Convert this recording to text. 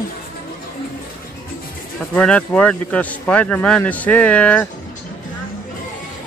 But we're not worried because Spider-Man is here.